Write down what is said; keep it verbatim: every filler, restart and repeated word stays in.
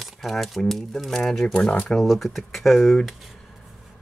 Pack. We need the magic. We're not gonna look at the code.